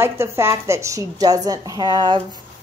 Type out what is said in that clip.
Like the fact that she doesn't have